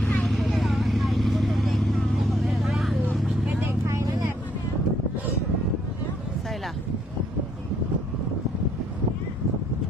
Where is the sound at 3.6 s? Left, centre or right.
Right.